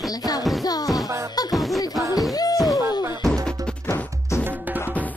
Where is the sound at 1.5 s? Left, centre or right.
Centre.